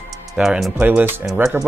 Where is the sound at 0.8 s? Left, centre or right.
Right.